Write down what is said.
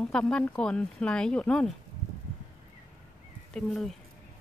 2-3 วันก่อนหลายอยู่เนาะ เต็มเลย